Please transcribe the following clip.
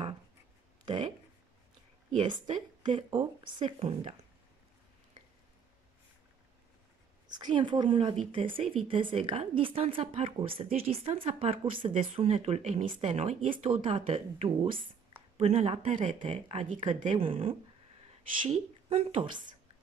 T este de o secundă. Scriem formula vitezei, viteză egal distanța parcursă. Deci distanța parcursă de sunetul emis de noi este odată dus până la perete, adică D1, și întors.